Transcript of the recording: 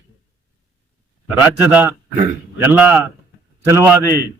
ರಾಜ್ಯದ ಎಲ್ಲ ಛಲವಾದಿ.